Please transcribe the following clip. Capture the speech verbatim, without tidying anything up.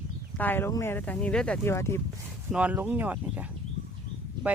ตายลงแน่แล้วจ้ะนี่เด้อจ้ะที่ว่าที่ นอนลงยอดนี่จ้ะ